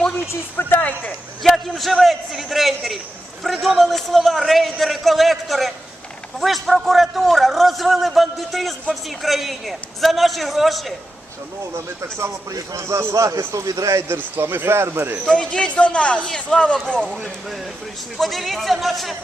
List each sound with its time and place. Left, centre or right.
0.5 s speech: left
1.5 s a man's voice: centre
12.7 s a man's voice: right
13.5 s a man's voice: right
14.1 s speech: right
15.3 s speech: centre
18.2 s a man's voice: centre